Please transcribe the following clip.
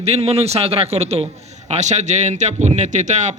दिन म्हणून साजरा करतो. अशा जयंत्या पुण्यतिथ्या.